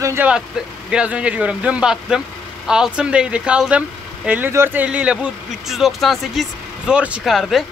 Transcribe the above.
Önce battı, biraz önce diyorum, dün battım. Altım değdi, kaldım. 54-50 ile bu 398 zor çıkardı.